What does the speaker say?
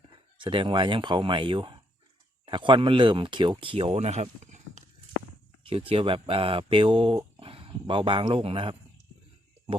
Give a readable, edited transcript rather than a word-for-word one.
แสดงว่ายังเผาใหม่อยู่ ถ้าควันมันเริ่มเขียวๆนะครับ เขียวๆแบบเปลว เบาบางลงนะครับ บ่